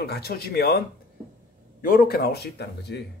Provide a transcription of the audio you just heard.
갖춰지면 요렇게 나올 수 있다는 거지.